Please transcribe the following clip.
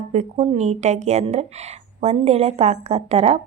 ಬೇಕು ನೀಟಾಗಿ, ಅಂದರೆ ಒಂದೆಳೆ ಪಾಕ ಥರ.